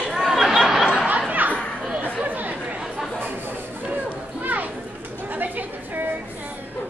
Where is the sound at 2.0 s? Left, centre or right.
Right.